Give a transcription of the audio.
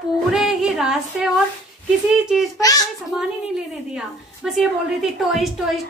पूरे ही रास्ते और किसी चीज पर कोई सामान ही नहीं लेने दिया, बस ये बोल रही थी टॉयज टॉयज।